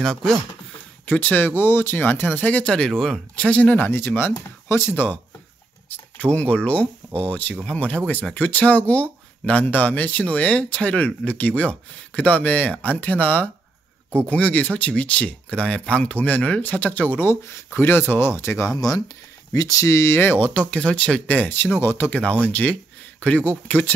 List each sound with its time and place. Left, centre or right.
0.0 s speech: centre
1.0 s speech: left
2.6 s speech: centre
3.4 s speech: left
3.9 s speech: left
4.9 s speech: left
18.8 s speech: left
19.5 s speech: left; by 21.5 s centre
21.5 s speech: left
22.1 s speech: left